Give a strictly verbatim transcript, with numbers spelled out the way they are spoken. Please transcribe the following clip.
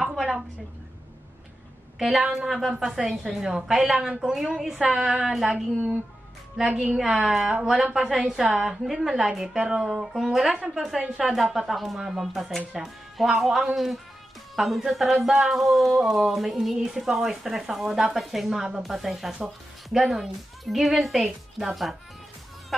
Ako wala akong pasensya. Kailangan mahabang pasensya nyo. Kailangan kung yung isa laging laging ah, walang pasensya, hindi naman lagi, pero kung wala siyang pasensya, dapat ako mahabang pasensya. Kung ako ang pagod sa trabaho, o may iniisip ako, stress ako, dapat siya yung mahabang pasensya. So, ganun. Give and take, dapat.